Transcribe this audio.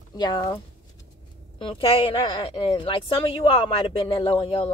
y'all. Okay, and like some of you all might have been that low in your